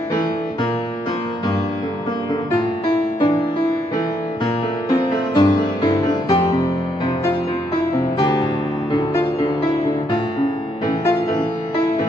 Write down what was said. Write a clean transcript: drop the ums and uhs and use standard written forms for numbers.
(no speech)